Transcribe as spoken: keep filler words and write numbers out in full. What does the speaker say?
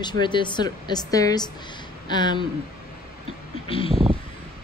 Where the stairs um,